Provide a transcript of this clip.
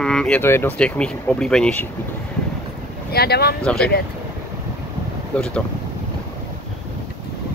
Je to jedno z těch mých oblíbenějších klubů. Já dávám Zavři. 9. Dobře to.